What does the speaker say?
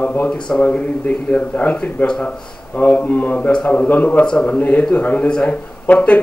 भौतिक सामग्रीदेखि लिएर आन्तरिक व्यवस्थापन गर्नुपर्छ भन्ने हेतु हामीले चाहिँ प्रत्येक।